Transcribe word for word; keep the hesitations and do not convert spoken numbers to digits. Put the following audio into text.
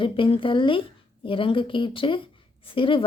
பின் தள்ளி இறங்கு கீற்று சிறு.